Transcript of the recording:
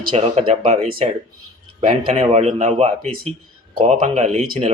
చెరొక దెబ్బ వేశాడు. వెంటనే వాళ్ళు నవ్వు ఆపేసి కోపంగా లేచి.